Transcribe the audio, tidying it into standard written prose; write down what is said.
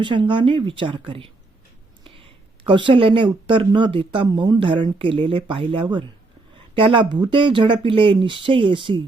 अनुषंगाने विचार करी. कौसल्याने उत्तर न देता मौन धारण केलेले पाहिल्यावर त्याला भूते झडपिले निश्चयेसी.